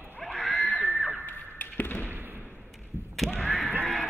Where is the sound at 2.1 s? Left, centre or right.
Right.